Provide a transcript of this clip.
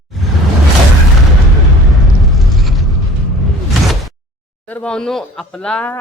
तर भावनो, आपला.